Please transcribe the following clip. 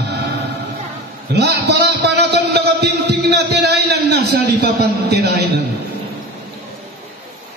La'pa-la'pana tondok, tintingna te daenan, nasali papan te daenan.